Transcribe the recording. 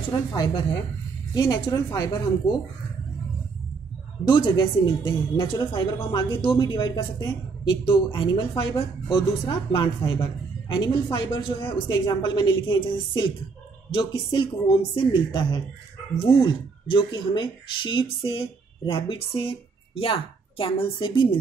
Natural fibre है, ये natural fibre हमको दो जगह से मिलते हैं। नेचुरल फाइबर को हम आगे दो में डिवाइड कर सकते हैं, एक तो एनिमल फाइबर और दूसरा plant fibre. Animal fibre जो है उसके एग्जांपल मैंने लिखे हैं, जैसे सिल्क जो कि सिल्क वॉर्म से मिलता है, वूल जो कि हमें शीप से, रैबिट से या कैमल से भी मिलता।